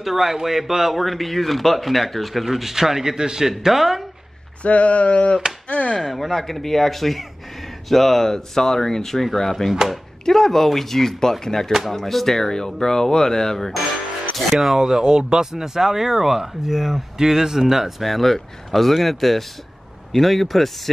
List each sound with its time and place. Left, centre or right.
0.0 s speech: centre
2.4 s speech: centre
4.6 s speech: left
5.7 s chop: left
5.9 s speech: centre
14.3 s speech: centre
14.8 s speech: right
18.0 s speech: centre